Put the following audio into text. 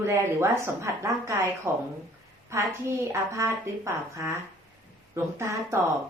แลหรือว่าสัมผัสร่างกายของพระที่อาพาธหรือเปล่าคะ หลวงตาตอบ